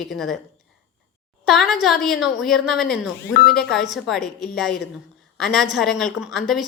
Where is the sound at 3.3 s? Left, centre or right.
Left.